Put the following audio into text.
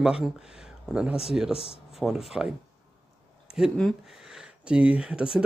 Machen und dann hast du hier das vorne frei. Hinten das